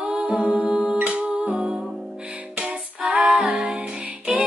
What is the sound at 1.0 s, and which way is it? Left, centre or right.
Music, right.